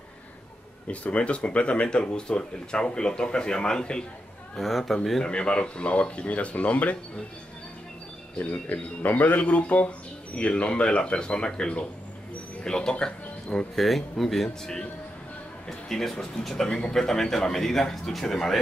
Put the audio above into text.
Instrumentos completamente al gusto. El chavo que lo toca se llama Ángel. Ah, también. También va rotulado aquí, mira su nombre. El nombre del grupo y el nombre de la persona que lo toca. Ok, muy bien. Sí. Tiene su estuche también completamente a la medida, estuche de madera.